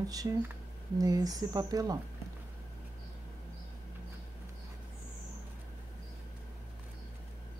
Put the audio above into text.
Nesse papelão.